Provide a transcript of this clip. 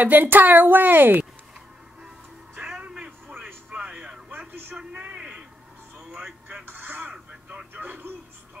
The entire way! Tell me, foolish flyer, what is your name? So I can carve it on your tombstone.